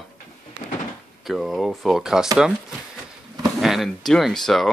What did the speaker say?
Go full custom. And in doing so,